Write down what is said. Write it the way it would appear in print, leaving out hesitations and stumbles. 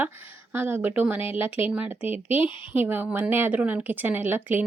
ಹಾಗಾಗಿಬಿಟ್ಟು ಮನೆಯೆಲ್ಲ ಕ್ಲೀನ್ ಮಾಡ್ತಾಯಿದ್ವಿ. ಇವಾಗ ಮೊನ್ನೆ ಆದರೂ ನಾನು ಕಿಚನ್ ಎಲ್ಲ ಕ್ಲೀನ್.